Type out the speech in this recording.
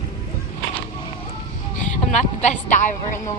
I'm not the best diver in the